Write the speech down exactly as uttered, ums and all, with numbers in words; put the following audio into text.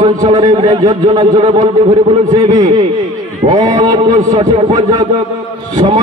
ଅଞ୍ଚଳରେ danger zone ଅଞ୍ଚଳରେ ବଲଟି ଘୁରି ବୁଲୁଛି। ଏବେ ବଲକୁ ସଠିକ ସମୟ।